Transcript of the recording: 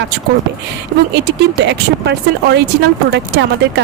কাজ করবে এবং এটি কিন্তু 100% অরিজিনাল প্রোডাক্টটি আমাদের।